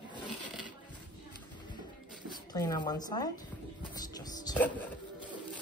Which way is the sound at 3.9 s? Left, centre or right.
Centre.